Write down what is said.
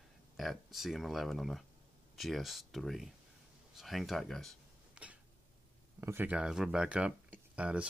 at CM11 on the GS3. So hang tight, guys. Okay, guys, we're back up. This